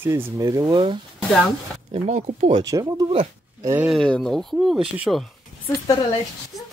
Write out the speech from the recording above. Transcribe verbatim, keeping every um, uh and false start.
Си е измерила. Да. Е малко повече, ама добре. Е, много хубаво беше, шо? С таралежчета.